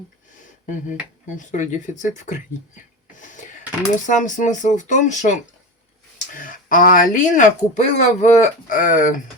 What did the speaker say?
Угу. Ну, соль дефіцит в країні. Ну, сам смысл в тому, що Аліна купила в